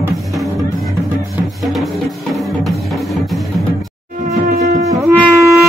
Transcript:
(no speech)